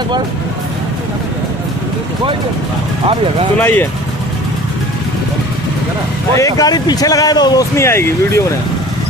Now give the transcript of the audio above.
सुनाइए। एक गाड़ी पीछे लगाए तो रोशनी आएगी वीडियो में।